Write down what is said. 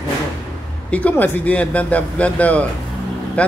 ¿Y cómo así tiene tanta planta?